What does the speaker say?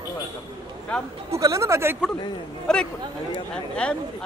तू कर लेना राजा, एक फोटो। अरे एक।